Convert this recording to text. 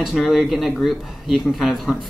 Mentioned earlier, getting a group, you can kind of hunt.